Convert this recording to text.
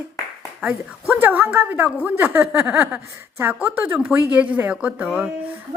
아니, 혼자 환갑이다고 혼자. 자, 꽃도 좀 보이게 해주세요. 꽃도.